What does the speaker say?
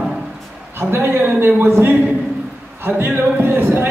Haddaan yeelanay wasiir, haddii laba BSI.